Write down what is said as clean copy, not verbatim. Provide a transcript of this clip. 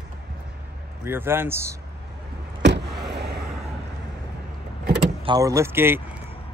Rear vents, power lift gate.